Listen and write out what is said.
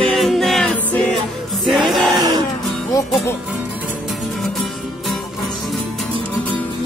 Нэнси.